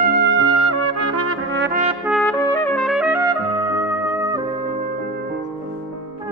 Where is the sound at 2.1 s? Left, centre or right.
Centre.